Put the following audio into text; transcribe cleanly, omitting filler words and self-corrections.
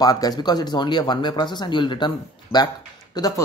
path, guys, because it is only a one-way process and you will return back to the